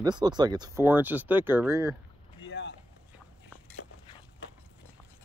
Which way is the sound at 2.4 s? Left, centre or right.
Left.